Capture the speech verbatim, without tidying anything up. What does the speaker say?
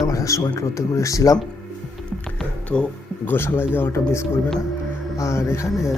আসার সময় টোটোতে করে এসেছিলাম। তো গোশালায় যাওয়াটা মিস করবে না। আর এখানে।